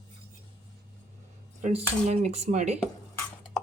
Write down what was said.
Friends, ಚೆನ್ನಾಗಿ mix ಮಾಡಿ.